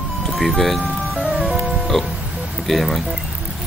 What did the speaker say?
To prevent, oh, okay, never mind.